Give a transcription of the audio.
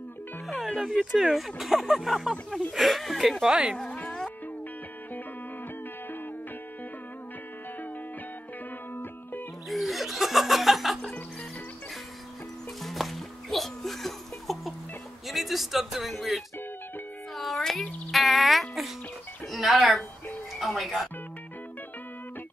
I love you too. Okay, fine. You need to stop doing weird. Sorry. Not our. Oh my god.